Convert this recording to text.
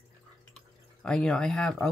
I have a